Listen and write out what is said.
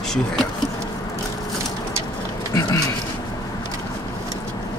Should have.